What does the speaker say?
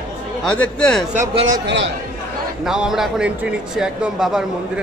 हाँ, देखते हैं सब खड़ा खड़ा। নাও আমরা এখন এন্ট্রি নিচ্ছি একদম বাবার মন্দিরের।